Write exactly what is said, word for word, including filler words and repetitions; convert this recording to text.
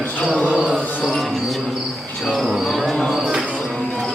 Çalasam mı, çalamasam mı?